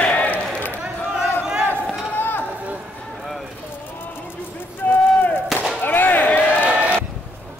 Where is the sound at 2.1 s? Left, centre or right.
Left.